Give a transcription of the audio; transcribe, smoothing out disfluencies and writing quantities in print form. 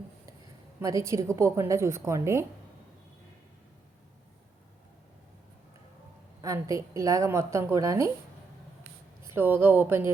మరి చిరిగిపోకుండా చూసుకోండి. అంతే, ఇలాగ మొత్తం కూడా స్లోగా ఓపెన్.